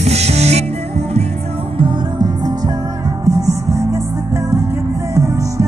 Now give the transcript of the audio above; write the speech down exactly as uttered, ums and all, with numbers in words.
Idę ulicą, gorący czas, jasny tak jak.